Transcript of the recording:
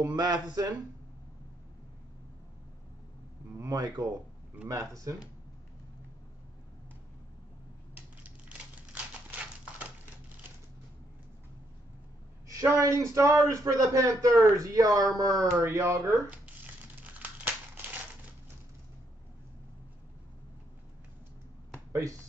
Matheson. Michael Matheson. Shining Stars for the Panthers, Jaromir Jagr. Base.